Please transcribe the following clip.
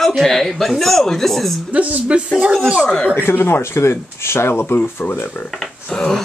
Okay, but no, this is before the story. It could have been worse. Could have been Shia LaBeouf or whatever. So.